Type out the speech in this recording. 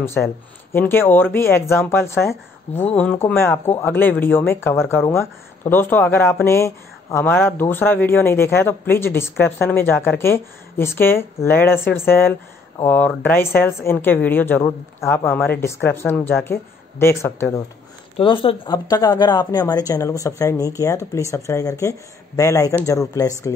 Cell. इनके और भी एग्जाम्पल्स हैं, वो उनको मैं आपको अगले वीडियो में कवर करूंगा। तो दोस्तों अगर आपने हमारा दूसरा वीडियो नहीं देखा है तो प्लीज़ डिस्क्रिप्शन में जा कर के इसके lead acid cell और ड्राई सेल्स इनके वीडियो ज़रूर आप हमारे डिस्क्रिप्शन में जाके देख सकते हो दोस्तों। तो दोस्तों अब तक अगर आपने हमारे चैनल को सब्सक्राइब नहीं किया है तो प्लीज़ सब्सक्राइब करके बेल आइकन जरूर प्रेस कर।